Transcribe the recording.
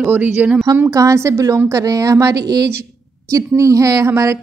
Origin, हम कहाँ से बिलोंग कर रहे हैं, हमारी एज कितनी है, हमारा।